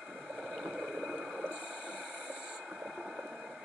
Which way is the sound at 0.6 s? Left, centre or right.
Centre.